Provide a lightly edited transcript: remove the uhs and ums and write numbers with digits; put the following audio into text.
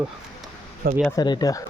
সবই আছে। আর এটা।